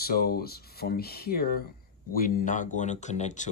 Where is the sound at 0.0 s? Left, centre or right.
Left.